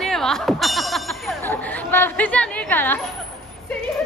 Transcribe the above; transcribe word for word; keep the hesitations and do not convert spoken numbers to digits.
ねえわ。バブじゃねえから。